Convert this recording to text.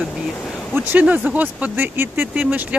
Тобі. Учи нас, Господи, іти тими шляхами,